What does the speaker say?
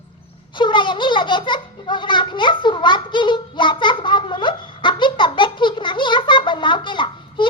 शिवरायांनी लगेचच योजना आखण्यास सुरुवात केली. याचाच भाग म्हणून आपली तब्येत ठीक नाही असा बनाव केला. ही.